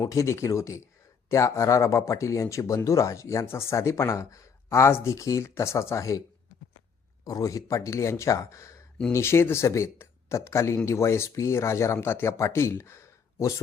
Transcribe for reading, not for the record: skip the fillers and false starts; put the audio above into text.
मोठे देखील होते. त्या आरआरआबा पाटील यांचे बंधुराज यांचा साधेपणा आज देखील तसाच आहे. रोहित पाटील यांच्या निषेध सभेत तत्कालीन DYSP Rajaram Tatya Patil व.